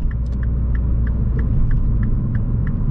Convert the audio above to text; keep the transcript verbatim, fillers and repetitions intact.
(no speech)